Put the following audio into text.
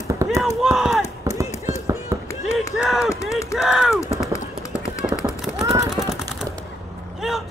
Kill 1! D2, D2! Kill